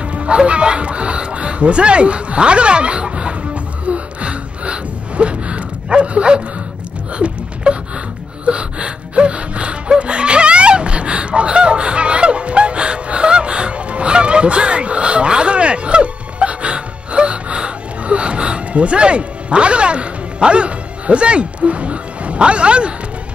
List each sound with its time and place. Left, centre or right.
0.0 s music: right
7.2 s a sound: right
8.5 s gasp: right